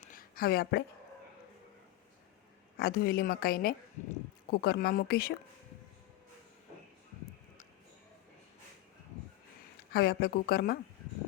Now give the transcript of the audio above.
હવે આપણે આ ધોયેલી મકાઈને કુકરમાં મૂકીશું. હવે આપણે કુકરમાં